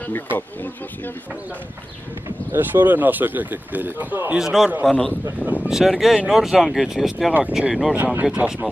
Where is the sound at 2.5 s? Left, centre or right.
Right.